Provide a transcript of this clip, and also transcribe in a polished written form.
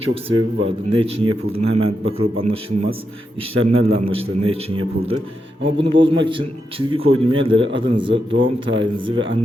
Çok sebebi vardır. Ne için yapıldığını hemen bakılıp anlaşılmaz. İşlemlerle anlaşılır ne için yapıldı. Ama bunu bozmak için çizgi koyduğum yerlere adınızı, doğum tarihinizi ve anne